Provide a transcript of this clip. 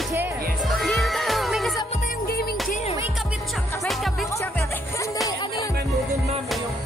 Chair. Yes. Dito tayo, may kasama tayong gaming chair. May kabit siyang kasama. May kabit siya. Hindi, ano yun? Ma'am, dun, ma'am, yung